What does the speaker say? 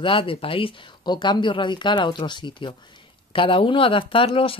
De país o cambio radical a otro sitio. Cada uno adaptarlos.